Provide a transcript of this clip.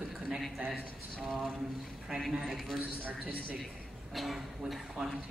Could connect that pragmatic versus artistic with quantitative.